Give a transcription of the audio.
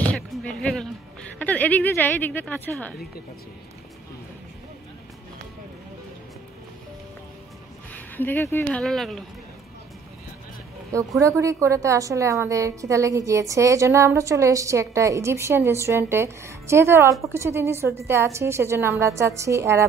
এখন বের হয়ে গেলাম। আচ্ছা এদিক দিয়ে যাই, এদিক দিয়ে কাছে হয়, দেখে খুবই ভালো লাগলো। তো ঘোরাঘুরি করে তো আসলে আমাদের খিদা লেগে গিয়েছে, এজন্য আমরা চলে এসেছি একটা ইজিপশিয়ান রেস্টুরেন্টে। যেহেতু আর অল্প কিছুদিনই সৌদিতে আছি, সেজন্য আমরা চাচ্ছি।